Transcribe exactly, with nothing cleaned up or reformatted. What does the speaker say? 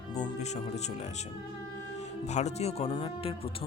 বোম্বে শহরে চলে আসেন। ভারতীয় গণনাট্যের প্রথম।